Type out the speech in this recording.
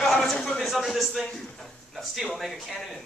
Know how much equipment is under this thing? Enough steel to make a cannon and